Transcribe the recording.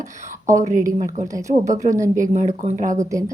ಅವ್ರು ರೆಡಿ ಮಾಡ್ಕೊಳ್ತಾಯಿದ್ರು. ಒಬ್ಬೊಬ್ಬರು ಒಂದೊಂದು ಬೇಗ ಮಾಡ್ಕೊಂಡ್ರೆ ಆಗುತ್ತೆ ಅಂತ.